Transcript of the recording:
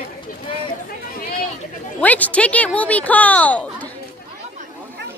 Which ticket will be called?